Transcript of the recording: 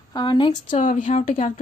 Next we have to calculate.